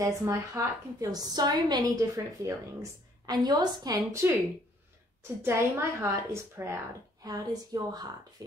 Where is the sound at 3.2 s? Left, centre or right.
Right.